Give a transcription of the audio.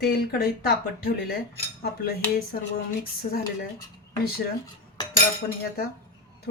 तेल कढईत तापत ठेवलेलं आहे. आपलं हे सर्व मिक्स झालेलं आहे मिश्रण. तर आपण हे आता.